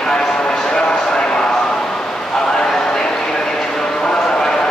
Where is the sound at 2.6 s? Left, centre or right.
Centre.